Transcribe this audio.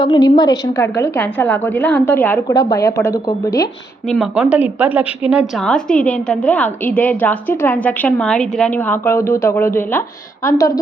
ನಿಮ್ಮ ರೇಷನ್ ಕಾರ್ಡ್ಗಳು ಕ್ಯಾನ್ಸಲ್ ಆಗೋದಿಲ್ಲ. ಅಂಥವ್ರು ಯಾರು ಕೂಡ ಭಯ ಪಡೋದಕ್ಕೆ ಹೋಗ್ಬೇಡಿ. ನಿಮ್ಮ ಅಕೌಂಟಲ್ಲಿ 20 ಲಕ್ಷಕ್ಕಿಂತ ಜಾಸ್ತಿ ಇದೆ ಅಂತಂದರೆ, ಇದೆ ಜಾಸ್ತಿ ಟ್ರಾನ್ಸಾಕ್ಷನ್ ಮಾಡಿದ್ದೀರಾ ನೀವು, ಹಾಕೊಳ್ಳೋದು ತಗೊಳ್ಳೋದು ಎಲ್ಲ, ಅಂಥವ್ರದ್ದು.